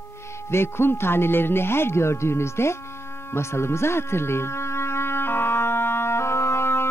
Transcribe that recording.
Ve kum tanelerini her gördüğünüzde masalımızı hatırlayın.